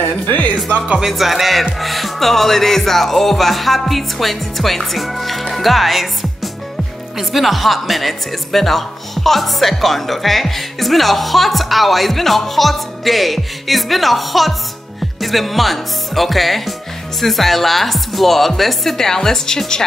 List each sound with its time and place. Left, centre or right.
0.9 s speech: centre
18.9 s a woman's voice: centre